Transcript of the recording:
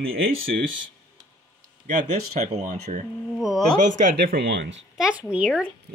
The Asus got this type of launcher. What? They both got different ones. That's weird.